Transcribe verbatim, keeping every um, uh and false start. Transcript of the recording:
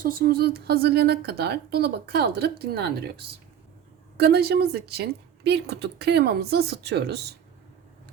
Sosumuzu hazırlayana kadar dolaba kaldırıp dinlendiriyoruz. Ganajımız için bir kutu kremamızı ısıtıyoruz.